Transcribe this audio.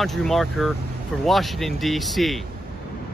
Boundary marker for Washington, D.C.